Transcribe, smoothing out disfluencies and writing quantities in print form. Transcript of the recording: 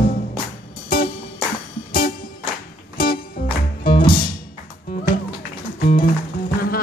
(no speech)